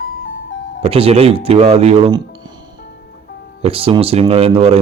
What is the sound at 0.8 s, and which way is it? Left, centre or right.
Speech, right.